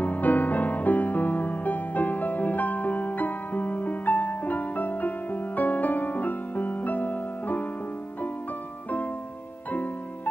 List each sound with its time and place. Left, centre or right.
0.0 s music: left